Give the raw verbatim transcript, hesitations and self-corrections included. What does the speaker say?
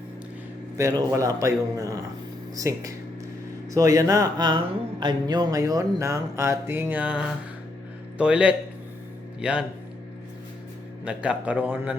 Pero wala pa yung uh, sink. So, yan na ang anyo ngayon ng ating uh, toilet. Yan. Nagkakaroon na.